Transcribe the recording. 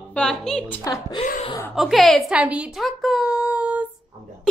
Fajita. Okay, it's time to eat tacos. I'm done.